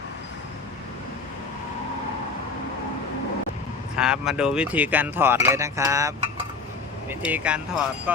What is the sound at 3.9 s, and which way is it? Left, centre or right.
Speech, centre.